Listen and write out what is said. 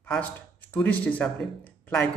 First tourist ହିସାବରେ fly.